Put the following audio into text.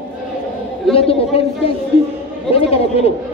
Eza te bofandi 5 6 bobeta makolo.